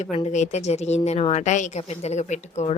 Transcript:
పండుగ అయితే జరిగిందనమాట. ఇక పెద్దలుగా పెట్టుకోవడం.